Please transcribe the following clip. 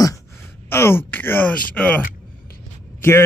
Oh gosh. Care.